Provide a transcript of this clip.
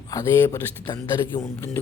అదే పరిస్థితి అందరికీ ఉంటుంది.